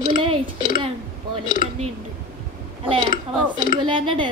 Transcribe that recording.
രസഗുല കഴിച്ചതാണ് പോലെ തന്നെ ഉണ്ട് അല്ലേ? രസഗുലേന്റെ.